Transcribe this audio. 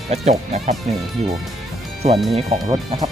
กระจกนะครับนี่อยู่ ส่วนนี้ของรถนะครับ